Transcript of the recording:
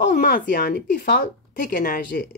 Olmaz yani. Bir fal tek enerji.